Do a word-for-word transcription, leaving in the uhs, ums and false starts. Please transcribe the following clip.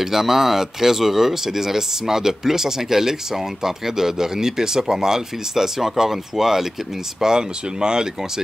Évidemment, très heureux. C'est des investissements de plus à Saint-Calixte. On est en train de, de reniper ça pas mal. Félicitations encore une fois à l'équipe municipale, monsieur le maire, les conseillers.